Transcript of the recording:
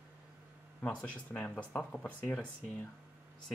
Мы осуществляем доставку по всей России. Все